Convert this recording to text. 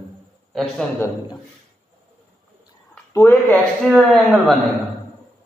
Extend कर दिया, तो एक एक्सटीरियर एंगल बनेगा।